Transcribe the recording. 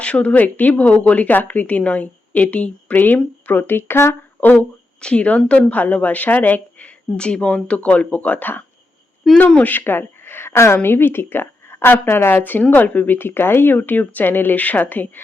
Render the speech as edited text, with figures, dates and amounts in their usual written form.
শুধু একটি ভৌগোলিক আকৃতি নয়, এটি প্রেম, প্রতীক্ষা ও চিরন্তন ভালোবাসার এক জীবন্ত কল্পকথা। নমস্কার, আমি বিথিকা। আপনারা আছেন গল্প বিথিকা ইউটিউব চ্যানেলের সাথে।